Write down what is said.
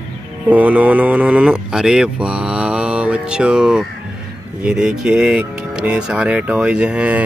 Oh no no no no no, अरे वाह बच्चों, ये देखिए कितने सारे टॉयज हैं।